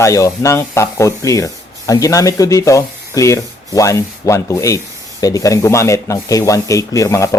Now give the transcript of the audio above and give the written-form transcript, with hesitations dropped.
Tayo ng top coat clear. Ang ginamit ko dito, clear 1128. Pwede ka rin gumamit ng K1K clear, mga tropa.